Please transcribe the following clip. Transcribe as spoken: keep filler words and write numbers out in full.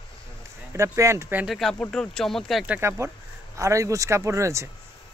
এটা প্যান্ট, প্যান্টের কাপড়টাও চমৎকার একটা কাপড়, আড়াই গুজ কাপড় রয়েছে।